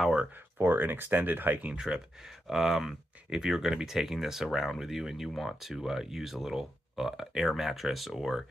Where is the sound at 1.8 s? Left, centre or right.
Centre.